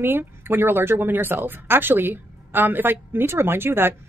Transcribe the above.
Me when you're a larger woman yourself. Actually, if I need to remind you that